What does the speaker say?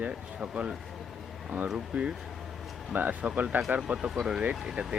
সকল রুপির বা সকল টাকার কত করে রেট এটাতে।